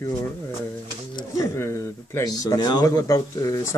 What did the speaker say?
Pure plane. But So now what about?